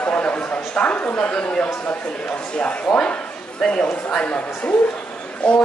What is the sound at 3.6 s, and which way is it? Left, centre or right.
Speech, left.